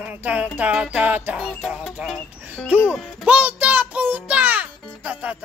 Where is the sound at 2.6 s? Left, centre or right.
Centre.